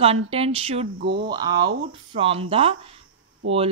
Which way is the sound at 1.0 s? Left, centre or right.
Right.